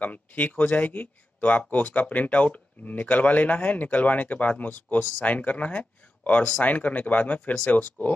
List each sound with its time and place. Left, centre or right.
0.0 s speech: left